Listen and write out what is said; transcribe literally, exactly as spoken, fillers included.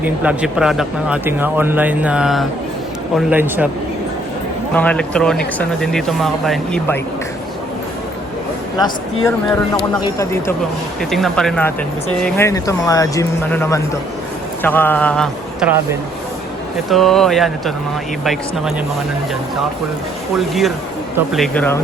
Flagship product ng ating ah, online na online shop. Mga electronics ano din dito, mga kabayan, e-bike. Last year meron ako nakita dito, kung titingnan pa rin natin kasi ngayon ito mga gym ano naman to. Tsaka travel. Ito, ayan, ito ng mga e-bikes naman yung mga nandyan. Tsaka full, full gear. Ito playground.